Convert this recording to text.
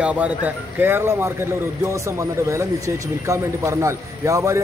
വ്യാപാരത്തെ കേരള മാർക്കറ്റിലെ ഒരു ഉദ്യോഗസ്ഥൻ വന്നിട്ട് വില നിശ്ചയിച്ച് വിൽക്കാൻ വേണ്ടി പറഞ്ഞാൽ വ്യാപാരി.